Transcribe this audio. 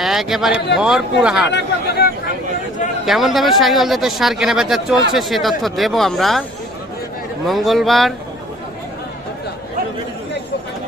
একেবারে ভরপুর হাট। কেমন দামে শাহিওয়াল জাতের সার কেনা বেচা চলছে সে তথ্য দেব আমরা। মঙ্গলবার।